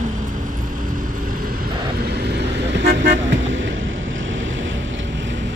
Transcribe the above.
(no speech)